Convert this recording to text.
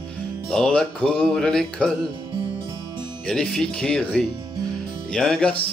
Dans la cour de l'école, il y a des filles qui rient, il y a un garçon.